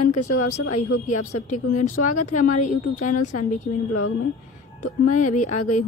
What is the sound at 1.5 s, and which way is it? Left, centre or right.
Speech, left.